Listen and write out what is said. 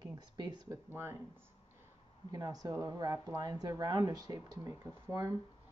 Space with lines. You can also wrap lines around a shape to make a form.